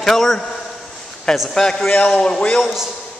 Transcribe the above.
Color, has the factory alloy wheels.